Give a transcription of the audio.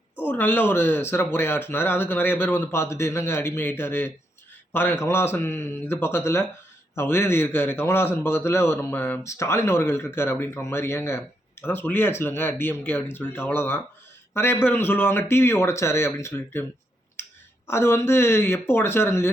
ஒரு நல்ல ஒரு சிறப்புரையாற்றினார். அதுக்கு நிறைய பேர் வந்து பார்த்துட்டு என்னங்க அடிமை ஆயிட்டாரு பாருங்கள், கமல்ஹாசன் இது பக்கத்தில் உதயநிதி இருக்கார், கமல்ஹாசன் பக்கத்தில் ஒரு நம்ம ஸ்டாலின் அவர்கள் இருக்கார் அப்படின்ற மாதிரி. ஏங்க அதான் சொல்லியாச்சு இல்லைங்க டிஎம்கே அப்படின்னு சொல்லிட்டு அவ்வளோதான். நிறைய பேர் வந்து சொல்லுவாங்க டிவியை உடைச்சாரு அப்படின்னு சொல்லிட்டு. அது வந்து எப்போ உடைச்சாருன்னு.